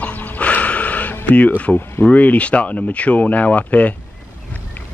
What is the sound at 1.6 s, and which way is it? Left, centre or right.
Speech, left.